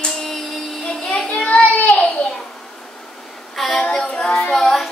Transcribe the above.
Cadê a orelha? A dor mais forte.